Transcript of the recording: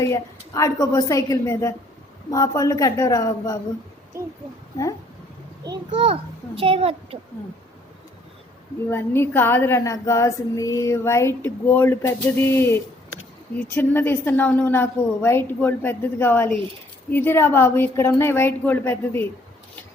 ఆడుకోబో cycle మీద. మా పనులు కడ్డం రావకు బాబు. ఆ? ఇంకో చేయవచ్చు. ఇవన్నీ కాదురా నాకు కావాల్సింది వైట్ గోల్డ్ పెద్దది. ఈ చిన్నది ఇస్తున్నావు నువ్వు నాకు, వైట్ గోల్డ్ పెద్దది కావాలి. ఇదిరా బాబు, ఇక్కడ ఉన్నాయి వైట్ గోల్డ్ పెద్దది.